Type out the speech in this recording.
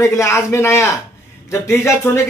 के लिए आज मैं नया जब 30,000 छोड़ने।